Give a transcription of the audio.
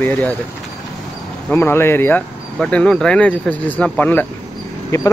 Area இது ரொம்ப நல்ல ஏரியா. பட் இன்னும் ட்ரைனேஜ் ஃபெசிலிட்டிஸ்லாம் பண்ணல. இப்போ.